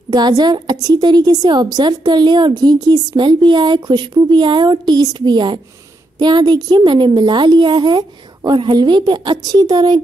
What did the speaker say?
गाजर अच्छी तरीके से ऑब्जर्व कर ले और घी की स्मेल भी आए, खुशबू भी आए और टेस्ट भी आए। तो यहाँ देखिए मैंने मिला लिया है और हलवे पे अच्छी तरह।